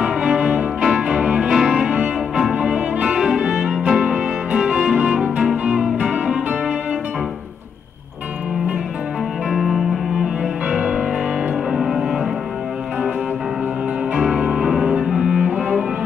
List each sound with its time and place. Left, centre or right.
0.0 s music: centre
9.5 s cello: centre
11.7 s music: centre
14.1 s cello: centre